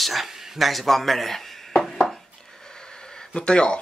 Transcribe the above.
Näin se vaan menee. Mutta joo.